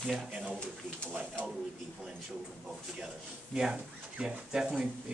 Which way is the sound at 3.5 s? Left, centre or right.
Centre.